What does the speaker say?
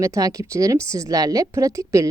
Ve takipçilerim, sizlerle pratik bir